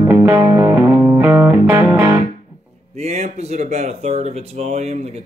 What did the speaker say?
The amp is at about a third of its volume. The